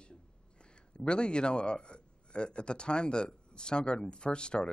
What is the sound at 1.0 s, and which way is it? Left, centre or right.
A man's voice, left.